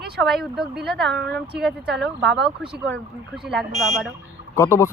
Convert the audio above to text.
সবাই উদ্যোগ দিল, তো আমি বললাম ঠিক আছে চলো, বাবাও খুশি লাগবে বাবারও। কত বছর?